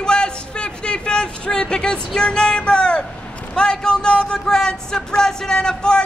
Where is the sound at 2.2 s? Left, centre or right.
Centre.